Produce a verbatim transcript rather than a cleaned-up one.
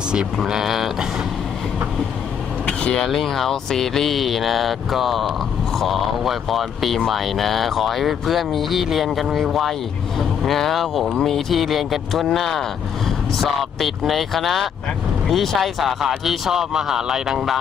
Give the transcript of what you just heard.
สิบนะฮะ Clearing House Series นะ ก็ขออวยพรปีใหม่นะ ขอให้เพื่อนๆมีที่เรียนกันไวๆนะผมมีที่เรียนกันทั่วหน้า สอบติดในคณะ ที่ใช่สาขาที่ชอบมหาลัยดังๆ